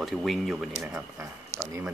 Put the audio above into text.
ที่วิ่งอยู่บนนี้นะครับ ตอนนี้มัน